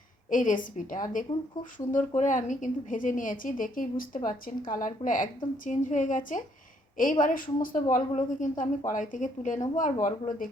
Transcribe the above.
এই রেসিপিটা। আর দেখুন খুব সুন্দর করে আমি কিন্তু ভেজে নিয়েছি, দেখেই বুঝতে পারছেন কালারগুলো একদম চেঞ্জ হয়ে গেছে। এইবারে সমস্ত বলগুলোকে কিন্তু আমি কড়াই থেকে তুলে নেবো। আর বলগুলো।